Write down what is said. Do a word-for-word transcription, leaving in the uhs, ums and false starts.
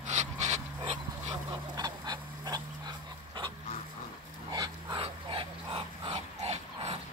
(no speech)